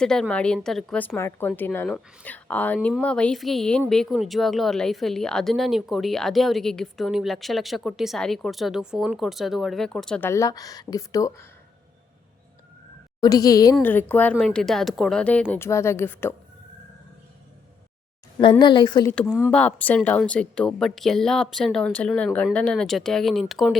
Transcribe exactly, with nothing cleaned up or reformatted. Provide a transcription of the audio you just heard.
Consider ಮಾಡಿ ಅಂತ request ಮಾಡ್ಕೊತೀನಿ ನಾನು. ನಿಮ್ಮ ವೈಫ್ಗೆ ಏನು ಬೇಕು ನಿಜವಾಗ್ಲೂ ಅವ್ರ ಲೈಫಲ್ಲಿ ಅದನ್ನು ನೀವು ಕೊಡಿ, ಅದೇ ಅವರಿಗೆ ಗಿಫ್ಟು. ನೀವು ಲಕ್ಷ ಲಕ್ಷ ಕೊಟ್ಟು ಸ್ಯಾರಿ ಕೊಡಿಸೋದು, ಫೋನ್ ಕೊಡಿಸೋದು, ಒಡವೆ ಕೊಡಿಸೋದಲ್ಲ ಗಿಫ್ಟು. ಅವರಿಗೆ ಏನು ರಿಕ್ವೈರ್ಮೆಂಟ್ ಇದೆ ಅದು ಕೊಡೋದೇ ನಿಜವಾದ ಗಿಫ್ಟು. ನನ್ನ ಲೈಫಲ್ಲಿ ತುಂಬ ups and downs ಇತ್ತು. ಬಟ್ ಎಲ್ಲ ಅಪ್ಸ್ ಆ್ಯಂಡ್ ಡೌನ್ಸಲ್ಲೂ ನನ್ನ ಗಂಡ ನನ್ನ ಜೊತೆಯಾಗಿ ನಿಂತ್ಕೊಂಡು.